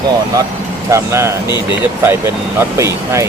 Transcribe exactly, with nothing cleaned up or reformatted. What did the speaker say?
ก็น็อตชามหน้านี่เดี๋ยวจะใส่เป็นน็อตปีกให้